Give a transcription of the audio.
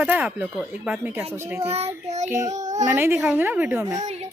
पता है आप लोग को एक बात मैं क्या सोच रही थी कि मैं नहीं दिखाऊंगी ना वीडियो में।